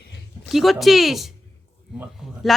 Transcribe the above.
কি করছিস?